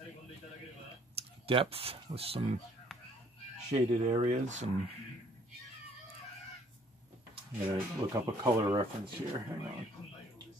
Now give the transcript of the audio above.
Depth with some shaded areas, and I'm gonna look up a color reference here. Hang on.